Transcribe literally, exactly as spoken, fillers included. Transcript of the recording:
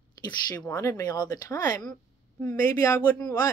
If she wanted me all the time, maybe I wouldn't want.